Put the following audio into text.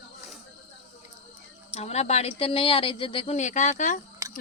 আমরা বাড়িতে নেই, আর এই যে দেখুন একা একা।